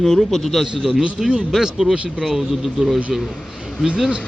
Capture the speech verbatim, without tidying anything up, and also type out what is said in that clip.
Руху туди-сюди. Ну стою без порушень правил до- до- дорожнього руху. Везде.